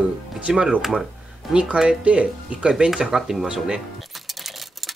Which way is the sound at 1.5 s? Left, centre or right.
Right.